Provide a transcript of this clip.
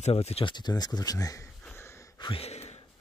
Celé tie časti, to je neskutočné. Fuj.